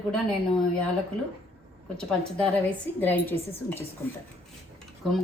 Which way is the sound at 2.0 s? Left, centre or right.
Centre.